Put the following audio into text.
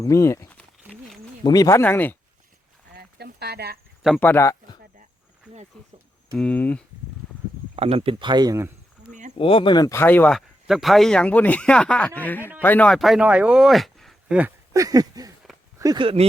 มี บ่มีพันธุ์หยังนี่ จำปาดะ จำปาดะ จำปาดะ เนื้อสีส้ม อันนั้นเป็นไผ่หยังนั่น บ่แม่น โอ้ ไม่แม่นไผ่ว่ะ จักไผ่หยังผู้นี่ ไผ่น้อย ไผ่น้อย โอ้ย คือนี่